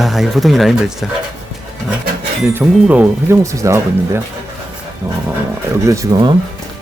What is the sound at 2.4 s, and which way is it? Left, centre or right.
Speech, centre.